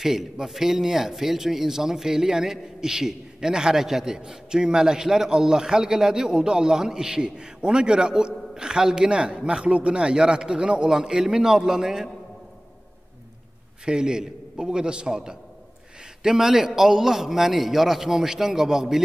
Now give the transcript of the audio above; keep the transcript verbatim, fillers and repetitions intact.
Feil. Və feil niyə? Feil çünki insanın feili, yəni işi, yəni hərəkəti. Çünki mələklər Allah xəlq elədi, oldu Allahın işi. Ona görə o xəlqinə, məxluquna, yaratdığına olan elmi nə adlanır? Feili elm. Bu, bu qədər sadə. Deməli, Allah məni yaratmamışdan qabaq bilir.